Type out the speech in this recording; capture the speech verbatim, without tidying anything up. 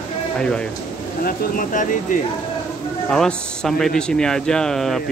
Ayo, ayo. Awas, sampai di sini aja.